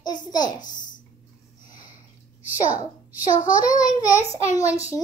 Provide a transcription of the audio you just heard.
Is this. So she'll hold it like this, and when she